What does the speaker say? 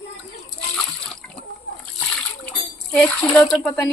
1 kilo तो पता नहीं।